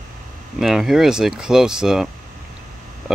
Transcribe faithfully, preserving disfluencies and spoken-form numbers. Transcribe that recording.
Now here is a close-up.